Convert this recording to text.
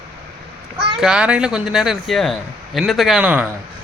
காரையில் கொஞ்ச நேரம் இருக்கியா? என்னத்தை காணோம்?